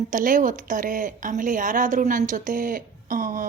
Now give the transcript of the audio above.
ತಲೆ ಒತ್ತಾರೆ. ಆಮೇಲೆ ಯಾರಾದರೂ ನನ್ನ ಜೊತೆ.